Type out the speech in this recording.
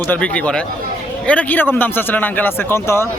কবুতর বিক্রি করে। এটা কিরকম দাম চাচ্ছিলেন আঙ্কেল আছে কোন তো?